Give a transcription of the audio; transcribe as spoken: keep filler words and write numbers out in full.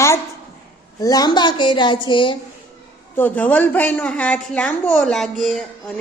હાથ લાંબા કર્યા છે, તો ધવલભાઈનો હાથ લાંબો લાગે અને.